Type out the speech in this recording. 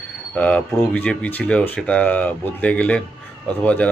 Pro BJP ছিল সেটা বদলে গেলেন, অথবা যারা।